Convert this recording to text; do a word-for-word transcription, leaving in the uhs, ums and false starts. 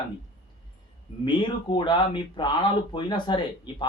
మీరు కూడా మీ ప్రాణాలు పోయినా సరే ఈ.